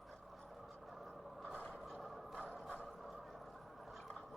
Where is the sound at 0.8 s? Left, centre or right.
Centre.